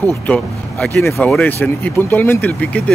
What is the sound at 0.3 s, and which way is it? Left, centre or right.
Speech, left.